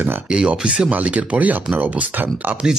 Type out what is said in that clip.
না। এই অফিসে মালিকের পরেই আপনার অবস্থান। আপনি।